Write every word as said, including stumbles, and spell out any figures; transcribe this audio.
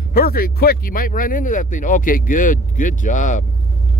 Hurry, quick, you might run into that thing. Okay, good, good job.